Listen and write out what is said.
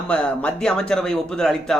மத்திய அமைச்சரவை ஒப்புதல் அளித்த.